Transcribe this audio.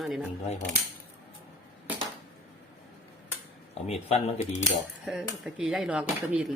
นี่นะ มันไว้พร้อม เอามีดฟันมันก็ดีดอก เออ ตะกี้ยายลองก็มีด